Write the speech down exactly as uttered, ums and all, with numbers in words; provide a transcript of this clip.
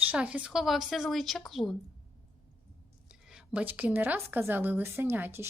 В шафі сховався злий чаклун. Батьки не раз казали лисеняті,